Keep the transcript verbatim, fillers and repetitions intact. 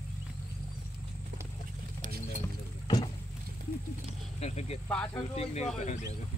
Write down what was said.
અંદર અંદર શૂટિંગ નહીં કરવા દેતું.